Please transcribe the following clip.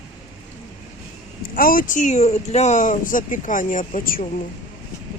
А оті для запікання по чому?